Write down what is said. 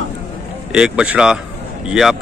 एक बछड़ा ये आप।